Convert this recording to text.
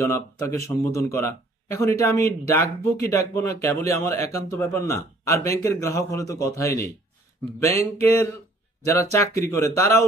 জনাব, তাকে সম্বোধন করা। এখন এটা আমি ডাকবো কি ডাকবো না কেবলই আমার একান্ত ব্যাপার না। আর ব্যাংকের গ্রাহক হলে তো কথাই নেই, ব্যাংকের যারা চাকরি করে তারাও।